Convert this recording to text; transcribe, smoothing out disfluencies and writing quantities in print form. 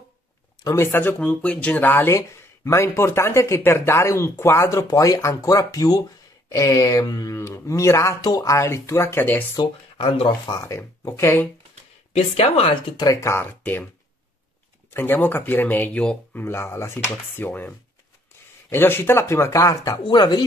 È un messaggio comunque generale, ma importante anche per dare un quadro poi ancora più mirato alla lettura che adesso andrò a fare, ok? Peschiamo altre tre carte. Andiamo a capire meglio la situazione. È già uscita la prima carta, una verità.